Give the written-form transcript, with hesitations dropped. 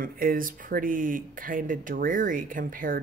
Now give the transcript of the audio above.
is pretty kind of dreary compared